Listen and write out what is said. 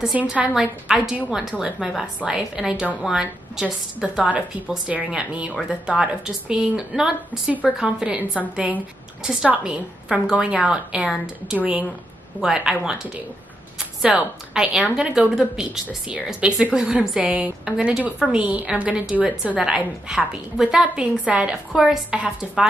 The same time, like, I do want to live my best life, and I don't want just the thought of people staring at me or the thought of just being not super confident in something to stop me from going out and doing what I want to do. So I am gonna go to the beach this year is basically what I'm saying. I'm gonna do it for me, and I'm gonna do it so that I'm happy. With that being said, of course, I have to find